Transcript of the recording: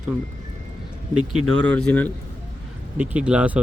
Dickey door original, dickey glass.